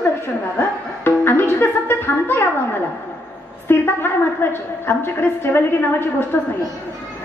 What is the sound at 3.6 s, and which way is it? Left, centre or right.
A woman's voice, left.